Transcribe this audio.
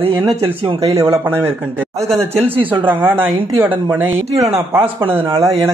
என்ன செல்சி உன் கையில எவ்வளவு பணம் இருக்குன்ட்டு. அதுக்கு அந்த செல்சி சொல்றாங்க, நான் இன்டர்வியூ அட்டன் பண்ணேன், இன்டர்வியூல நான் பாஸ் பண்ணதுனால எனக்கு